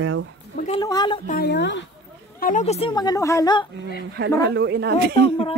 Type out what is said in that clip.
Maghalo-halo tayo. Halo, gusto niyo maghalo-halo? Halo-haluin natin. Oh, ito, marami.